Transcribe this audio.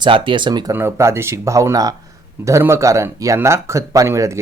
जातीय समीकरणं, प्रादेशिक भावना, धर्मकारण यांना खतपाणी मिळत गेले.